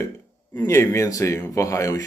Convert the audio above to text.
Mniej więcej wahają się.